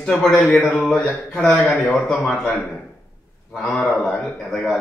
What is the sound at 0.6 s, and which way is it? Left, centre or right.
Speech, centre.